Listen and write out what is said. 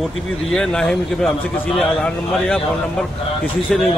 OTP दी है, ना ही हमसे किसी ने आधार नंबर या फोन नंबर किसी से नहीं।